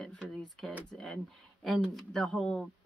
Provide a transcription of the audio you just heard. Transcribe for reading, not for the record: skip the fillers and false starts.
For these kids, and the whole